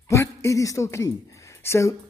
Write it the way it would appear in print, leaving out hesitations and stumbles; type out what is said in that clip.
But it is still clean. So